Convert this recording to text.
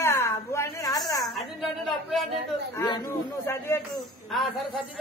అన్ని అప్పుడే అంటే నువ్వు చదివేటు. సరే.